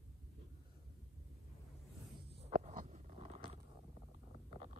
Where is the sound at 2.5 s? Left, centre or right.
Right.